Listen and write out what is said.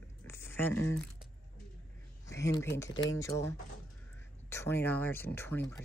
Fenton hand-painted angel, $20 and 20%